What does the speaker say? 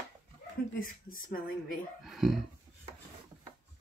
This one's smelling me.